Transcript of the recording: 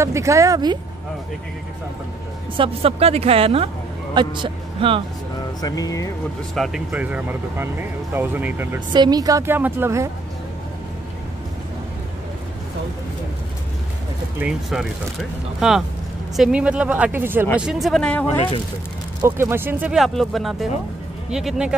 सब दिखाया अभी? हाँ, एक एक एक सैंपल दिखाया। सबका दिखाया ना? अच्छा, हाँ। सेमी है वो स्टार्टिंग प्राइस है हमारे दुकान में, वो 1800। सेमी का क्या मतलब है? प्लेन साड़ी हिसाब से। हाँ, सेमी मतलब आर्टिफिशियल, मशीन से बनाया हुआ है? मशीन से। ओके, मशीन से भी आप लोग बनाते हो। ये कितने का?